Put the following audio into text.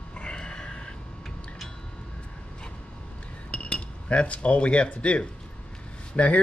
That's all we have to do. Now here.